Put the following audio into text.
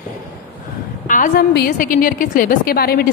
आज हम BA second year के सिलेबस के बारे में।